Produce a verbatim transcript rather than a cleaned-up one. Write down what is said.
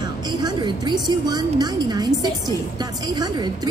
eight hundred, three two one, nine nine six zero. That's eight hundred.